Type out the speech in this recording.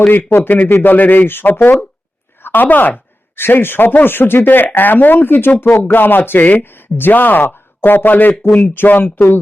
প্রতিনিধি দলের এই সফর। আবার সেই সফর সূচিতে এমন কিছু প্রোগ্রাম আছে যা কপালে কুঞ্চন।